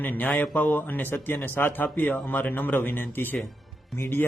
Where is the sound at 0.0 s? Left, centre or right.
Left.